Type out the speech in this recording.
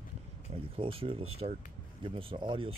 When I get closer, it'll start giving us an audio.